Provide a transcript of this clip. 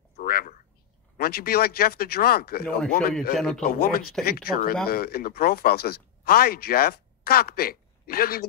Forever. Why don't you be like Jeff the Drunk? You don't wanna show your genital A woman's warts that you talk picture in about? the profile says, "Hi, Jeff, cockpick." He doesn't even